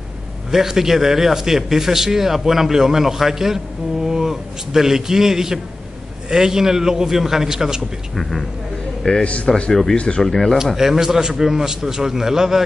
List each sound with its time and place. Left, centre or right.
0.5 s speech: centre
8.2 s speech: centre
9.0 s speech: left
9.7 s speech: centre
9.9 s speech: left
10.2 s speech: centre
10.8 s speech: centre